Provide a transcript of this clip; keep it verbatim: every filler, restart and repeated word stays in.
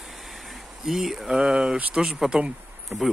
И э, что же потом было?